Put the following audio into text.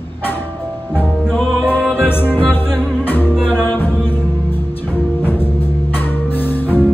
No, there's nothing that I wouldn't do.